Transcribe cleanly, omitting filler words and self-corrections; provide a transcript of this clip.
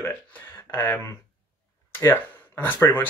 It. Yeah, and that's pretty much